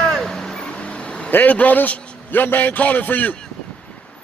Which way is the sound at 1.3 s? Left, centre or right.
Left.